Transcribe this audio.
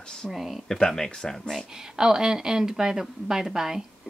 Right. If that makes sense. Right. Oh, and by the by,